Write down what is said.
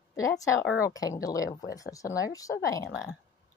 But that's how Earl came to live with us. And there's Savannah.